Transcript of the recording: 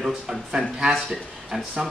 Looks fantastic, and some